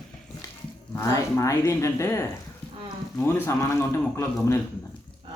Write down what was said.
మా ఇదేంటంటే నూనె సమానంగా ఉంటే ముక్కలో గమని వెళ్తుందని.